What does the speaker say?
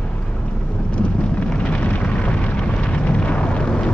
(no speech)